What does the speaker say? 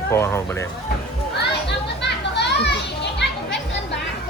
พ่อเฮามาแลง เฮ้ย เอาเงินบาทมาเฮ้ย เองได้ก็เป็นเงินบาท